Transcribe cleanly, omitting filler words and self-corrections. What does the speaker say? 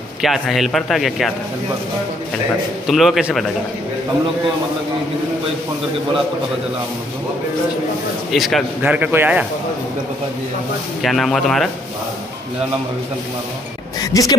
क्या था, हेल्पर था या क्या था? हेल्पर। हेल्पर। तुम लोगों को कैसे पता चला? हम लोग को मतलब कि किसी ने कोई फ़ोन करके बोला तो पता चला हम लोग को। इसका घर का कोई आया? इसका पापा जी है। क्या नाम हुआ तुम्हारा? मेरा नाम भविष्य कुमार हुआ। जिसके।